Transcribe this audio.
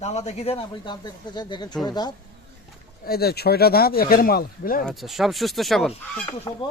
দাঁড়া দেখিয়ে দেন, আপনি দাঁত দেখতে চাই, দেখেন ছয় দাঁত, এই যে ছয়টা দাঁত, একের মাল, বুঝলেন? আচ্ছা, সব সুস্থ সবল। সুস্থ সবল।